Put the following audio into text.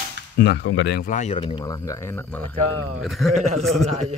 Nah, kok nggak ada yang flyer ini, malah nggak enak malah.